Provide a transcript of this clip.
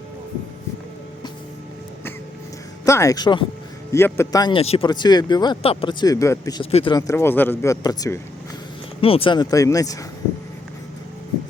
Та, якщо є питання, чи працює бювет, та працює бювет. Під час повітряних тривог зараз бювет працює. Ну, це не таємниця.